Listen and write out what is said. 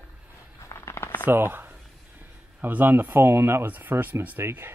So I was on the phone, that was the first mistake.